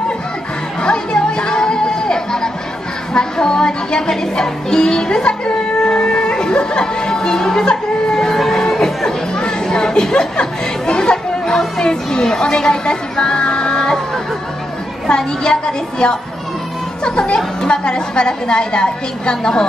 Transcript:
おいでおいで。さあ今日は賑やかですよ。イグサくん、イグサくん、イグサくんをステージにお願いいたします。さあ賑やかですよ。ちょっとね、今からしばらくの間、玄関の方。